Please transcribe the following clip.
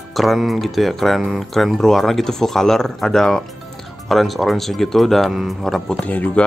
Keren gitu ya, keren keren berwarna gitu, full color, ada orange-orange gitu dan warna putihnya juga.